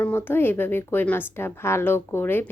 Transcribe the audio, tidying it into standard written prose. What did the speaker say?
মতো এইভাবে কই মাছটা ভালো করে।